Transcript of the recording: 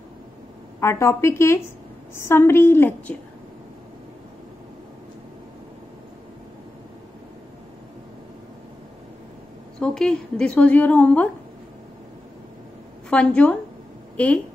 Our topic is summary lecture. So, okay, this was your homework. Fun Zone A.